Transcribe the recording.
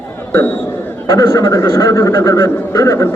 অবশ্যই আমাদেরকে সহযোগিতা করবেন। এইরকম।